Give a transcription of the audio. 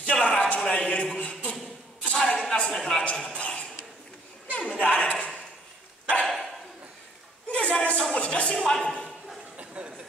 በየበራቸው ላይ እየሄድኩ ሳረግና ስነግራቸው ነበር። ምን አለቃ እንደዚህ አይነት ሰዎች ደስ ይለዋል።